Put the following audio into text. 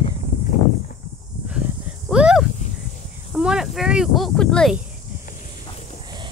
Woo! I'm on it very awkwardly.